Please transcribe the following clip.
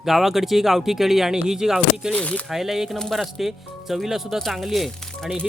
गावाकडची गावठी केळी आणि ही जी गावठी केळी आहे ही खायला एक नंबर असते, चवीला सुद्धा चांगली आहे आणि ही.